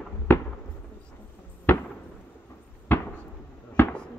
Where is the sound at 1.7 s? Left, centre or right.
Left.